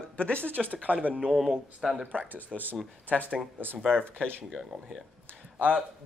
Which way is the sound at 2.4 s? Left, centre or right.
Right.